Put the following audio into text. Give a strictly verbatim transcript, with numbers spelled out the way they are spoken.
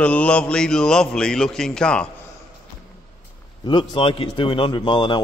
A lovely, lovely looking car. Looks like it's doing hundred mile an hour.